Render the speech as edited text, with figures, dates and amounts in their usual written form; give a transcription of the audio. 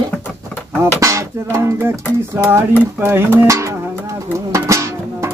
हाँ, पांच रंग की साड़ी पहने लहंगा धूम।